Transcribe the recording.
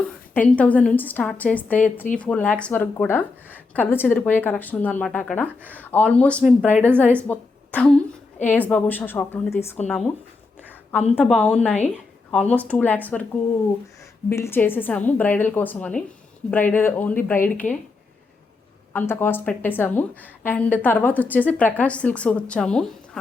10,000 నుంచి స్టార్ట్ చేస్తే 3-4 ల్యాక్స్ వరకు కూడా కళ్ళు చెదిరిపోయే కలెక్షన్ ఉందన్నమాట అక్కడ. ఆల్మోస్ట్ మేము బ్రైడల్ శారీస్ మొత్తం ఏఎస్ బాబుషా షాప్లోనే తీసుకున్నాము. అంత బాగున్నాయి. ఆల్మోస్ట్ 2 ల్యాక్స్ వరకు బిల్ చేసేసాము బ్రైడల్ కోసం అని. బ్రైడల్ ఓన్లీ బ్రైడ్కే అంత కాస్ట్ పెట్టేశాము. అండ్ తర్వాత వచ్చేసి ప్రకాష్ సిల్క్స్ వచ్చాము.